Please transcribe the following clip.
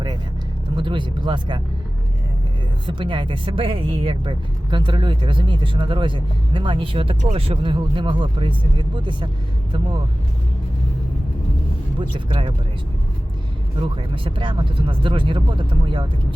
Время. Тому, друзі, будь ласка, зупиняйте себе і якби контролюйте. Розумієте, що на дорозі нема нічого такого, щоб не могло відбутися, тому будьте вкрай обережні. Рухаємося прямо. Тут у нас дорожня робота, тому я таким.